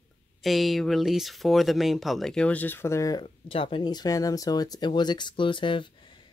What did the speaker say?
a release for the main public. It was just for their Japanese fandom, so it was exclusive.